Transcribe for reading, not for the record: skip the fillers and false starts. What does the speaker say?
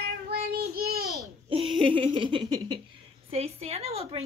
Winnie Jane. Say Santa will bring.